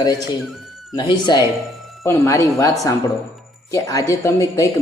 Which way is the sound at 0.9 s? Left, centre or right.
Centre.